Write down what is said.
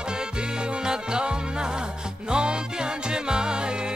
Di una donna non piange mai.